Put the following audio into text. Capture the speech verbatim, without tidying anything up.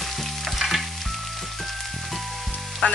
Cuando